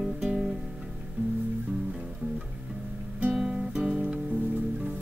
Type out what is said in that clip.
(no speech)